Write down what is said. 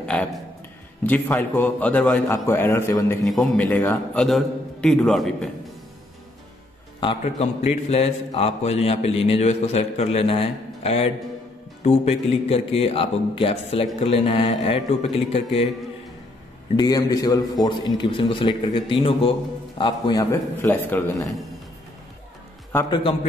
App zip file को, otherwise आपको error 7 देखने को मिलेगा अदर TWRP पे। After complete flash आपको जो यहाँ पे लीनेज OS को सेलेक्ट कर लेना है। ऐड 2 पे क्लिक करके आपको गैप सेलेक्ट कर लेना है। ऐड 2 पे क्लिक करके DM disable force encryption को सेलेक्ट करके तीनों को आपको यहाँ पे फ्लैश कर देना है। After complete.